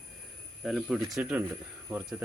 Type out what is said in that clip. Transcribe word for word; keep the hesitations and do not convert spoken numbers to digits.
എന്തായാലും പിടിച്ചിട്ടുണ്ട് കുറച്ച്.